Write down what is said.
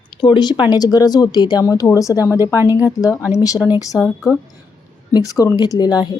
थोडीशी पाण्याची गरज होती, त्यामुळे थोडंसं त्यामध्ये पाणी घातलं आणि मिश्रण एकसारखं मिक्स करून घेतलेलं आहे.